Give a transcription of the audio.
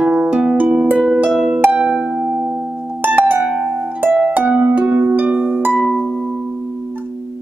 (no speech)